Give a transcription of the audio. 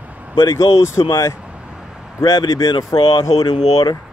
But it goes to my gravity being a fraud, holding water.